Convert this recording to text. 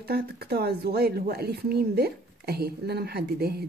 بتاعت القطاع الصغير اللي هو ألف ميم ب اهي اللي أنا محدداها.